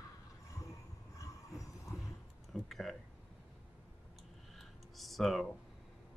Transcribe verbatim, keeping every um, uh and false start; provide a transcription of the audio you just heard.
Okay. So.